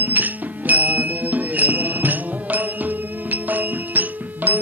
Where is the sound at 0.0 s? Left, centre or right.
Right.